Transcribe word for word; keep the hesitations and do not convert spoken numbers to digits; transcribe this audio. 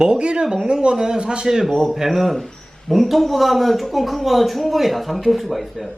먹이를 먹는 거는 사실 뭐 뱀은 몸통보다는 조금 큰 거는 충분히 다 삼킬 수가 있어요.